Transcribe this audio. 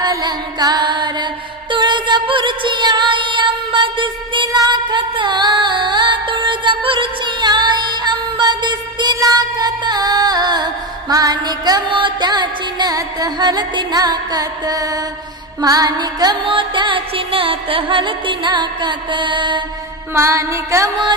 अलंकार. तुळजापूरची आई अंबा दिसती लाखात, तुळजापूरची आई अंबा दिसती लाखात. माणिक मोत्याची नथ हलती नाकात, माणिक मोत्याची नथ हलती नाकात, माणिक.